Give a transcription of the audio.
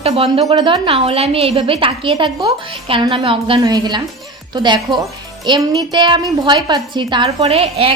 বন্ধ করে ধর, না হলে আমি এইভাবেই তাকিয়ে থাকবো, কেননা আমি অজ্ঞান হয়ে গেলাম। তো দেখো এমনিতে আমি ভয় পাচ্ছি, তারপরে।